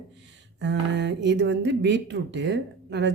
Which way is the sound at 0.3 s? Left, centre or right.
Right.